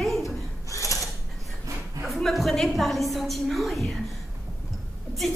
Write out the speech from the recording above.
Vous me prenez par les sentiments et... Dites.